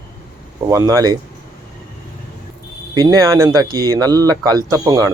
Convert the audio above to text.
അപ്പോൾ വന്നാൽ പിന്നെ ഞാൻ എന്താക്കി, നല്ല കൽത്തപ്പം കാണും.